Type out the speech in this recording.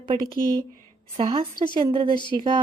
అప్పటికీ సహస్ర చంద్రదర్శిగా.